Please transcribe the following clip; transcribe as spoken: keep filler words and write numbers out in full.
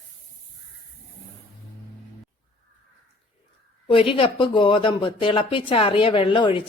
ഒരു കപ്പ് ഗോതമ്പ് തിളപ്പിച്ചാറിയ വെള്ളം ഒഴിച്ച്.